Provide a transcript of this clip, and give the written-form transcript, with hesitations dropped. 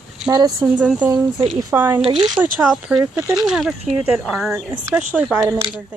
Medicines and things that you find are usually child-proof, but then you have a few that aren't, especially vitamins and things.